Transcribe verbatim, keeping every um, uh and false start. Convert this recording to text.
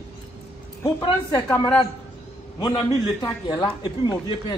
Pour prendre ses camarades, mon ami l'État qui est là, et puis mon vieux père.